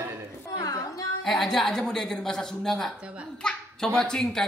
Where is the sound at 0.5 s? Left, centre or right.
Left.